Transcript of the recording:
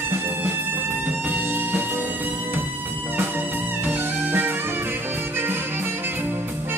(no speech)